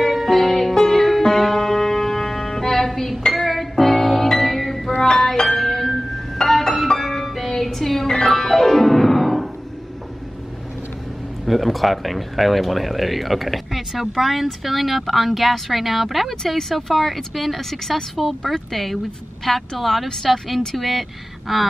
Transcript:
Birthday to you. Happy birthday, dear Brian. Happy birthday to you. I'm clapping. I only have one hand. There you go. Okay. All right, so Brian's filling up on gas right now, but I would say so far it's been a successful birthday. We've packed a lot of stuff into it.